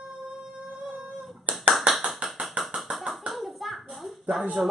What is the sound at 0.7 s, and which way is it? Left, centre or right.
Guitar, centre.